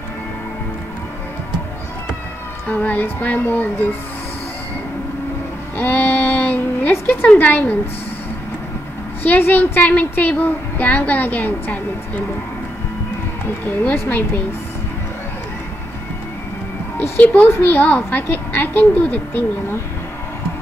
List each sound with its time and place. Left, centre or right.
2.7 s a woman's voice: left
5.8 s a sound: left
7.3 s speech: left
9.2 s a woman's voice: left
13.7 s speech: left
17.2 s speech: left